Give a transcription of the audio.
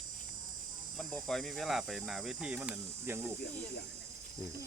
มันบ่ค่อยมีเวลาไปหน้าเวที มันนั่นเลี้ยงลูก